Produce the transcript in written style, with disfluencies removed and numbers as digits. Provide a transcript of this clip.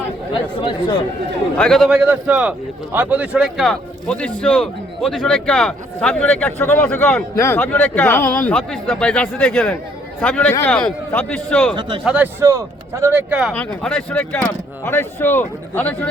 2200, 2200। আর কত ভাই? 1000। আর 2500 টাকা, 2500, 2500 টাকা, 2600 টাকা, 100 কম আছে কোন? 2600 টাকা, 26 ভাই যাচ্ছে দেখে নেন। 2600 টাকা, 2600, 2700, 2700 টাকা, 2800 টাকা, 2800, 2800।